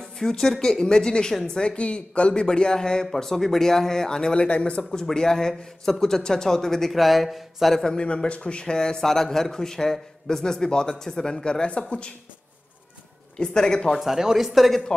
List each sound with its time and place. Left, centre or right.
0.2 s speech: centre; by 5.0 s left
5.1 s speech: centre
6.9 s a man's voice: centre
7.8 s speech: centre
8.1 s speech: left
13.4 s speech: centre
13.9 s a man's voice: centre